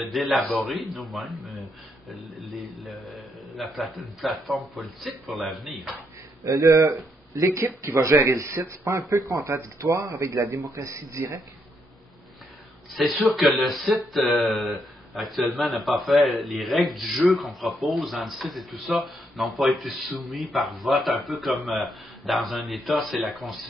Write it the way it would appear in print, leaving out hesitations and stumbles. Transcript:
D'élaborer nous-mêmes une plateforme politique pour l'avenir. L'équipe qui va gérer le site, c'est pas un peu contradictoire avec la démocratie directe? C'est sûr que le site actuellement n'a pas fait les règles du jeu qu'on propose dans le site et tout ça n'ont pas été soumis par vote, un peu comme dans un État, c'est la Constitution.